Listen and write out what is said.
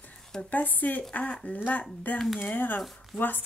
Passer à la dernière, voir ce